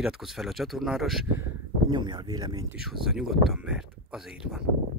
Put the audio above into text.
Iratkozz fel a csatornára, nyomjál véleményt is hozzá nyugodtan, mert azért van.